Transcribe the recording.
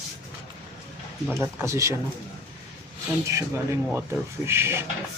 Balat kasi siya, no? Saan siya galing? Water fish.